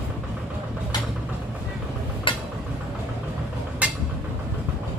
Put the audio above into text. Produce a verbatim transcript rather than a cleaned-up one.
(no speech)